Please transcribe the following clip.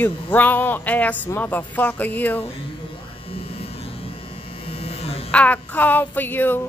You grown ass motherfucker, you. I called for you.